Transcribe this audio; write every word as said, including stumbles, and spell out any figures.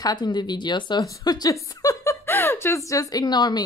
Cut in the video, so, so just, just, just ignore me.